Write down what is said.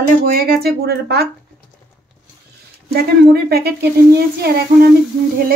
তাহলে হয়ে গেছে গুড়ের পাক। দেখেন মুড়ির প্যাকেট কেটে নিয়েছি, আর এখন আমি ঢেলে।